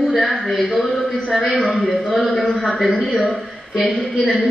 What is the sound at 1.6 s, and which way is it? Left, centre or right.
A man's voice, centre.